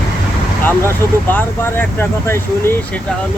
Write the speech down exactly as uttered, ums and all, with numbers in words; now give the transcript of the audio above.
আমরা শুধু বারবার একটা কথাই শুনি, সেটা হলো।